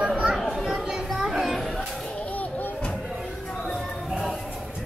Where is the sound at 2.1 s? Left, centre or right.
Left.